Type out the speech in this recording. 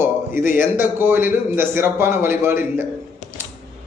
இது எந்த கோயிலிலும் இந்த சிறப்பான வழிபாடு இல்லை.